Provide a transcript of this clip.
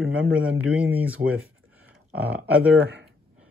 Remember them doing these with other